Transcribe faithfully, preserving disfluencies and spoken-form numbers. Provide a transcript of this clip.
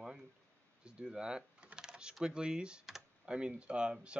Just do that. Squigglies. I mean, uh,